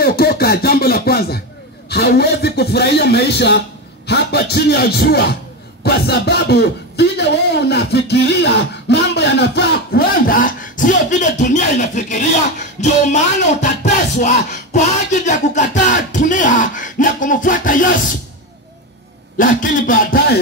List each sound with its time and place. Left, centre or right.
0.0 s a sound: left
1.9 s speech: left
12.8 s music: left
19.3 s music: left